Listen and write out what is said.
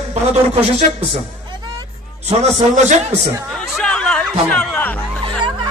Bana doğru koşacak mısın? Evet. Sonra sarılacak mısın? İnşallah, inşallah.